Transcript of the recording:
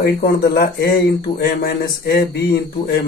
ଏଇଠି କଣ ଦେଲା? A into A minus A, B into A।